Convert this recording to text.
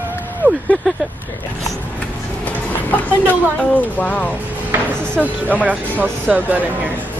Oh, no line. Oh wow. This is so cute. Oh my gosh, it smells so good in here.